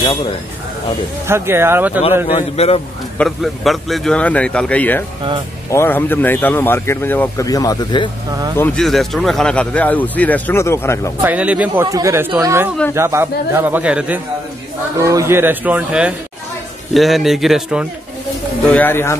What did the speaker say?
यहाँ पर है। थक गया यार, बस चल रहे थे। मेरा बर्थ प्लेस जो है ना नैनीताल का ही है। हाँ। और हम जब नैनीताल में मार्केट में जब आप कभी हम आते थे, तो हम जिस रेस्टोरेंट में खाना खाते थे आज उसी रेस्टोरेंट में तो खाना खिलाऊंगा। फाइनली अभी हम पहुंच चुके हैं रेस्टोरेंट में जहाँ पापा कह रहे थे। तो ये रेस्टोरेंट है, ये है नेगी रेस्टोरेंट। तो यार यहाँ।